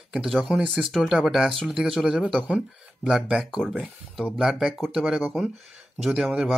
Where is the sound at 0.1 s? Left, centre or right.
Centre.